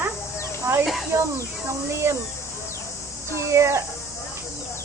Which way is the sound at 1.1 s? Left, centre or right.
Right.